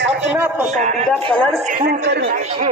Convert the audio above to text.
अपना पसंदीदा कलर चुन कर लीजिए।